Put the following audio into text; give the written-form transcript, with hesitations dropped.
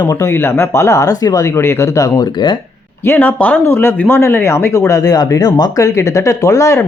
மட்டும் இல்லாமல் பல அரசியல்வாதிகளுடைய கருத்தாகவும் இருக்கு. ஏன்னா பரந்தூரில் விமான நிலையம் அமைக்கக்கூடாது அப்படின்னு மக்கள் கிட்டத்தட்ட 900